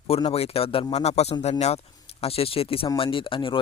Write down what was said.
पूर्ण बघितल्याबद्दल मनापासून धन्यवाद. असे शेती संबंधित आणि रोज.